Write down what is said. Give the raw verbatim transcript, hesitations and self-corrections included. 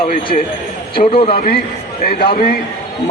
হয়েছে। ছোট দাবি, এই দাবি।